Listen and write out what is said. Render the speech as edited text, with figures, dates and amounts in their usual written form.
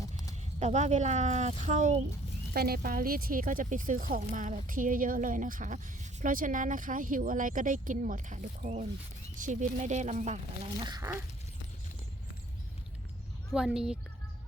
แต่ว่าเวลาเข้าไปในปารีสทีก็จะไปซื้อของมาแบบทีเยอะๆเลยนะคะ เพราะฉะนั้นนะคะ หิวอะไรก็ได้กินหมดค่ะทุกคน ชีวิตไม่ได้ลำบากอะไรนะคะ วันนี้